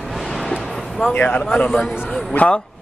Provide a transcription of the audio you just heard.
Yeah, I don't know you. Huh?